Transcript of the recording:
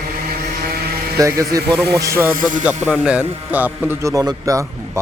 দেখা গেছে এই পরামর্শটা যদি আপনারা নেন তো আপনাদের জন্য অনেকটা।